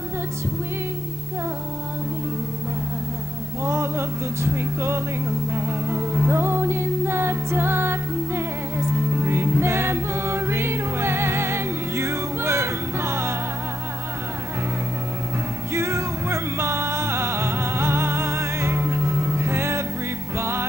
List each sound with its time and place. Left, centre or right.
3.6 s music: right
15.7 s music: right